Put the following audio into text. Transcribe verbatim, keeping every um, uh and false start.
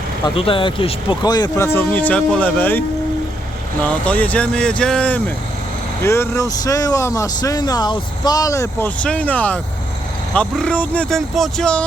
A tutaj jakieś pokoje pracownicze po lewej. No to jedziemy, jedziemy. I ruszyła maszyna, ospale po szynach. A brudny ten pociąg.